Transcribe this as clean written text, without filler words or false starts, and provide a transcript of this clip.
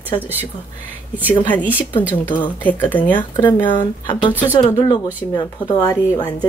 쳐주시고 지금 한 20분 정도 됐거든요. 그러면 한번 수저로 눌러보시면 포도알이 완전히